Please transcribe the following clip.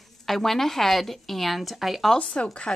I went ahead and I also cut